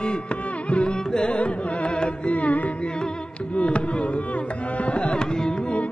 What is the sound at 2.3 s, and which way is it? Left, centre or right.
Carnatic music, left.